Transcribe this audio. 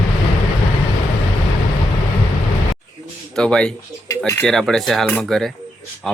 તો ભાઈ, અત્યારે આપણે છે હાલમાં ઘરે.